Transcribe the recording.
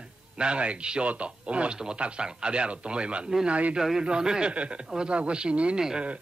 長生きしようと思う人もたくさんあるやろと思いますね。みんないろいろね、私にね。